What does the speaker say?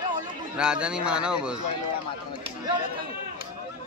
રાજાની માનવ બસ.